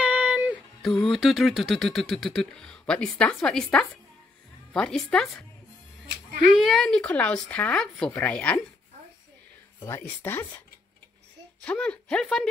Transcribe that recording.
Du, du, du, du, du, du, du, du, du. Was ist das? Was ist das? Was ist das? Hier, Nikolaustag, vorbei an. Was ist das? Schau mal, helfen.